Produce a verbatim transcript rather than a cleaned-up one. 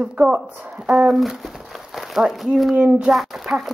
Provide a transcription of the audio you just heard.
Have got um, like Union Jack packaging.